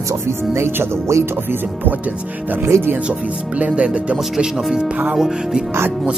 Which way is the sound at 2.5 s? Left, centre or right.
Right.